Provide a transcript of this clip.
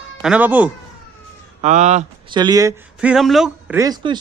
है ना बाबू? हाँ चलिए फिर हम लोग रेस को।